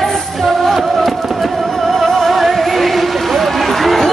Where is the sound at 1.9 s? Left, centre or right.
Centre.